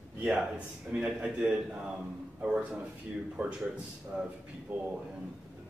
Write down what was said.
Yeah, it's, I mean, I worked on a few portraits of people in